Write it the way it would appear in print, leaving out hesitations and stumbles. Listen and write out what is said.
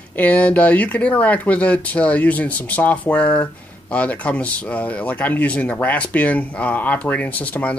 And you can interact with it using some software that comes, like I'm using the Raspbian operating system on